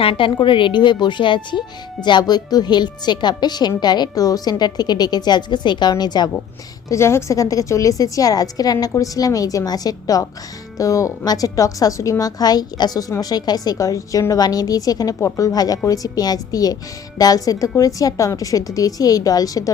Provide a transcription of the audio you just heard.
স্নান টান করে রেডি হয়ে বসে আছি, যাব একটু হেলথ চেক আপে সেন্টারে। তো সেন্টার থেকে ডেকেছে আজকে, সেই কারণে যাব। তো যাই হোক, সেখান থেকে চলে এসেছি। আর আজকে রান্না করেছিলাম এই যে মাছের টক। তো মাছের টক শাশুড়ি মা খায় আর শ্বশুরমশাই খায়, সেই জন্য বানিয়ে দিয়েছি। এখানে পটল ভাজা করেছি পেঁয়াজ দিয়ে, ডাল সেদ্ধ করেছি আর টমেটো সেদ্ধ দিয়েছি। এই ডাল সেদ্ধ।